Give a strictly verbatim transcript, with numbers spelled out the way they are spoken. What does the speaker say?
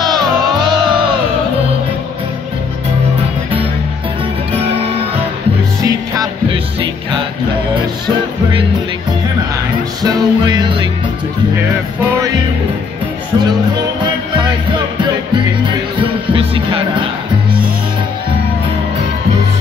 Pussycat, pussycat, you're so thrilling, and I'm so willing to care for you. So go and make up your big little pussycat dance.